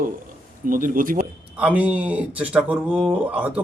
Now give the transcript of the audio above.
নদীর গতি আমি চেষ্টা করব হয়তো।